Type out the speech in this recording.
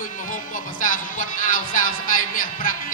មហូបបភាសាសម្បត្តិអាវសាវស្បៃមាសប្រាក់។